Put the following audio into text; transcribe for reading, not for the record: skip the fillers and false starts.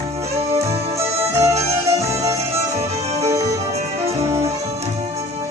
(no speech)